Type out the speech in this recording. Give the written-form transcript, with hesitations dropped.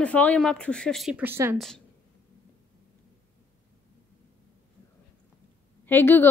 The volume up to 50%. Hey Google.